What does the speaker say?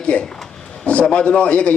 તરીકે સમાજનો એક.